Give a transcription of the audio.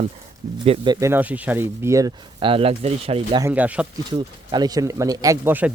বেনারসি শাড়ি, বিয়ের লাক্সারি শাড়ি, লেহেঙ্গা, সব কিছু কালেকশন মানে এক বর্ষায়।